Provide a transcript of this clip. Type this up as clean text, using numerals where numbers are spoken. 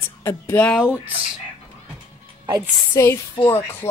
About, I'd say 4 o'clock.